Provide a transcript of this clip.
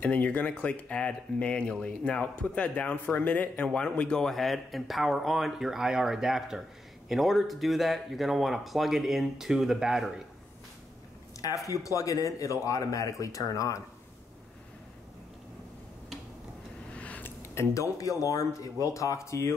And then you're gonna click add manually. Now put that down for a minute, and why don't we go ahead and power on your IRAdapter. In order to do that, you're gonna wanna plug it into the battery. After you plug it in, it'll automatically turn on. And don't be alarmed, it will talk to you.